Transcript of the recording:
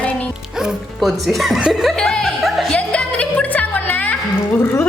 போச்சு. ஏய், எங்க இருந்து பிடிச்சாங்க உன்னை? ஒரு.